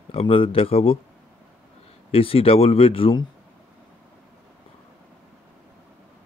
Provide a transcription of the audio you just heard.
আপনাদের দেখাবো। AC double bedroom.